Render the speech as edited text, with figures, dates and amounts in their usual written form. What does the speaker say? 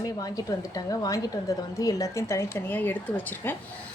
வாங்கிட்டு வந்துட்டாங்க. வாங்கிட்டு வந்ததை வந்து எல்லாத்தையும் தனித்தனியாக எடுத்து வச்சுருக்கேன்.